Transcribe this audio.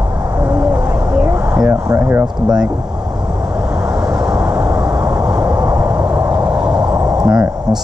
Right here? Yeah, right here off the bank. All right, let's